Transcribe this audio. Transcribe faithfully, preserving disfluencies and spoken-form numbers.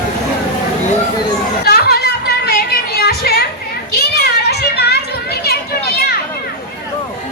তাহলে আপনার মেয়েকে নিয়ে আসেন। কি রে আরশি মা, চুমকিকে একটু নিয়ে আয়।